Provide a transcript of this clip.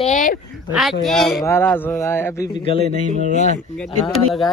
देखो यार, नाराज हो रहा है, अभी भी गले नहीं मिल रहा है। हाँ।